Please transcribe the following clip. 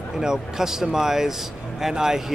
Customize NI.